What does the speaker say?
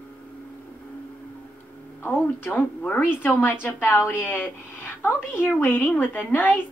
Oh, don't worry so much about it. I'll be here waiting with a nice